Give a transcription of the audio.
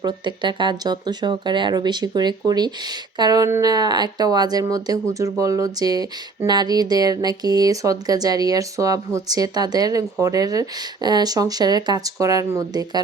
প্রত্যেকটা কাজ যত্ন সহকারে আরও বেশি করে করি। কারণ একটা ওয়াজের মধ্যে হুজুর বলল যে নারীদের নাকি সদকা জারিয়ার সোয়াব হচ্ছে তাদের ঘরের সংসারের কাজ করার মধ্যে।